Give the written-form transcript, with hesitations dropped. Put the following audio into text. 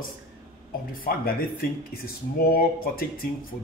Of the fact that they think it's a small cottage thing for.